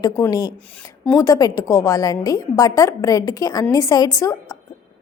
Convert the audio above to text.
పెట్టుకుని మూత పెట్టుకోవాలండి. బటర్ బ్రెడ్కి అన్ని సైడ్స్.